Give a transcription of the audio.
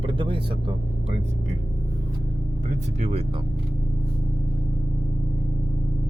Придивитися, то в принципі видно.